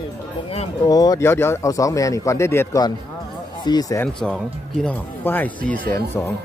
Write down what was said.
บ่งาม โอ้ เดี๋ยวเอาสองแม่นี่ก่อน เด็ดๆ ก่อน 420,000 พี่น้อง ควาย 420,000